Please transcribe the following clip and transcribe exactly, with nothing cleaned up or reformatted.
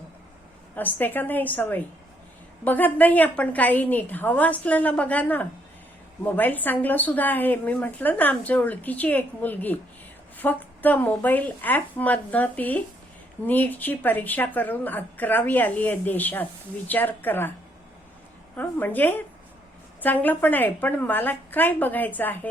असते का नाही सवय? बघत नाही आपण काही नीट. हवं असलेलं बघा ना. मोबाईल चांगलं सुद्धा आहे. मी म्हटलं ना, आमच्या ओळखीची एक मुलगी फक्त मोबाईल ॲपमधनं ती नीटची परीक्षा करून अकरावी आली आहे देशात. विचार करा. हां, म्हणजे चांगलं पण आहे, पण मला काय बघायचं आहे?